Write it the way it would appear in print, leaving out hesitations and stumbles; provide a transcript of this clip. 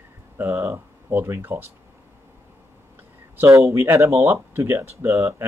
ordering cost. So we add them all up to get the